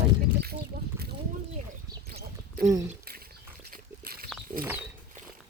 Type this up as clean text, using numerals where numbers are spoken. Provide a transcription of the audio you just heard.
ปิดประตูบ่